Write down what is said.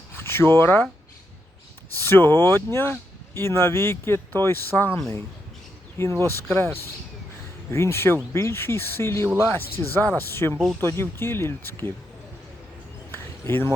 Вчора, сьогодні і навіки той самий. Він воскрес. Він ще в більшій силі власті зараз, чим був тоді в тілі людськім. Він